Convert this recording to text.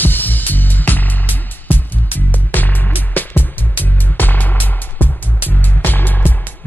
(no speech)